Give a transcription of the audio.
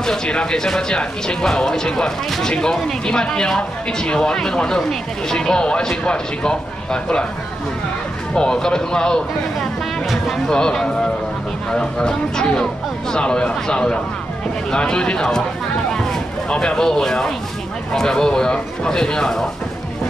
叫一个人加啥物食？1000块哦，1000块，1000块，你莫惊哦，你钱的话你免烦恼，1000块哦，1000块，1000块，来过来。哦，到尾囥较好。好，来来来来来来来，去了，杀落呀，杀落呀，来注意听头哦，后壁无货哦，后壁无货哦，拍细声来哦。